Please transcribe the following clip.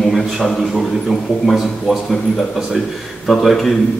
Momento chave do jogo, a gente tem um pouco mais de posse, tranquilidade para sair. Tanto é que